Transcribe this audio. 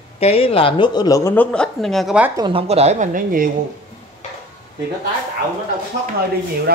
Cái là nước, lượng nước nó ít nha các bác, chứ mình không có để mình nó nhiều thì nó tái tạo, nó đâu có thoát hơi đi nhiều đâu.